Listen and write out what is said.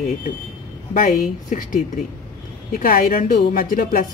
8 by 63. ఇక ఈ రెండు మధ్యలో ప్లస్.